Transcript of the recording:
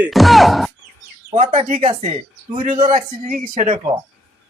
কথা ঠিক আছে, তুই রোজা রাখছিস নাকি সেটা ক।